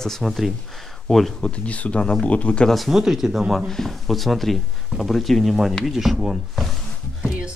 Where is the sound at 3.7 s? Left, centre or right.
Centre.